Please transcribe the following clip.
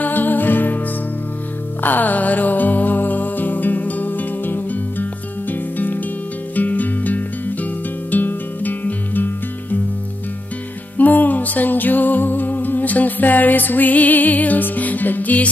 At all. Moons and Junes and Ferris wheels, the